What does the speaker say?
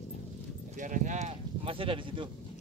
Jadi arahnya masih ada di situ.